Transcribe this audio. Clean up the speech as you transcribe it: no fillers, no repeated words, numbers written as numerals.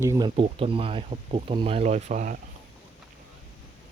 นี่เหมือนปลูกต้นไม้ครับ ปลูกต้นไม้ลอยฟ้า